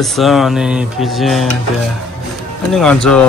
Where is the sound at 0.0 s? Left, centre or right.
Centre.